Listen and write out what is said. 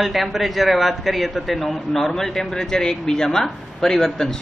ટેમ્પરેચરે વાત કરીએ તો તે નોર્મલ ટેમ્પરેચર એકબીજામાં પરિવર્તનશીલ.